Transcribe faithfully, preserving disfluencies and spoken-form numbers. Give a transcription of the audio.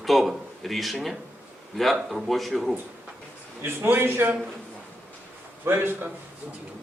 Готове рішення для робочої групи. Існуюча вивіска.